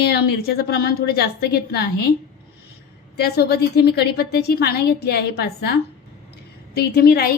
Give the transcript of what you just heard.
मिरच्याचं प्रमाण थोडं जास्त घेतलं आहे. त्यासोबत इथे मी कढीपत्त्याची पानं घेतली आहे 5-6. तर इथे मी राई.